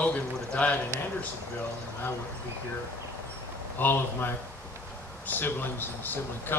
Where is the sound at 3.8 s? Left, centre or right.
Left.